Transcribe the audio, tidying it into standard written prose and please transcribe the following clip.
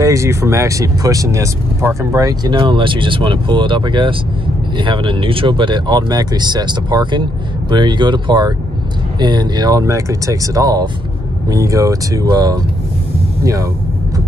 Saves you from actually pushing this parking brake, you know, unless you just want to pull it up, I guess, and have it in neutral, but it automatically sets the parking whenever you go to park, and it automatically takes it off when you go to, you know,